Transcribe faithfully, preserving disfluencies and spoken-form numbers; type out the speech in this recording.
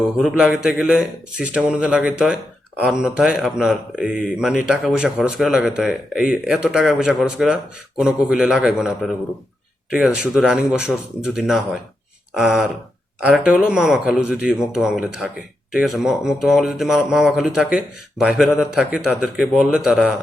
হুরুপ লাগাইতে গেলে সিস্টেম অনুযায়ী লাগাইতে হয়, অন্যথায় আপনার এই মানে টাকা পয়সা খরচ করে লাগাইতে হয়। এই এত টাকা পয়সা খরচ করে কোনো কপিলে লাগাইব না আপনার হুরুপ, ঠিক আছে, শুধু রানিং বছর যদি না হয়। আর আরেকটা হলো মামা খালু যদি মুক্ত আমলে থাকে, ঠিক আছে, মুক্ত আমলে যদি মামা খালু থাকে, ভাই বেরাদার থাকে, তাদেরকে বললে তারা।